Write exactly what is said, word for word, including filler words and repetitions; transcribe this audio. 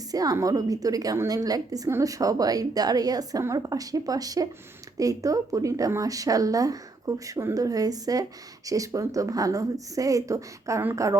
আমারও ভিতরে কেমন লাগতেছে, কেন সবাই দাঁড়িয়ে আছে আমার আশেপাশে। এই তো পুডিংটা মাশাআল্লাহ খুব সুন্দর হয়েছে, শেষ পর্যন্ত ভালো হচ্ছে। এই তো কারণ কারো।